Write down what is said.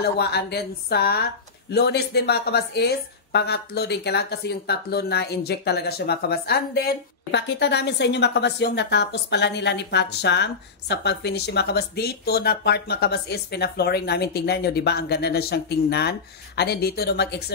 And then sa Lunes din, mga kabas, is pangatlo din. Kailangan kasi yung tatlo na inject talaga siya, mga kabas. And then, ipakita namin sa inyo, mga kabas, yung natapos pala nila ni Patcham sa pag-finish yung mga kabas. Dito na part, mga kabas, is pina-flooring namin. Tingnan nyo, di ba? Ang ganda na siyang tingnan. And then dito na mag